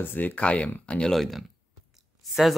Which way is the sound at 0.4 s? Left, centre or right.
Left.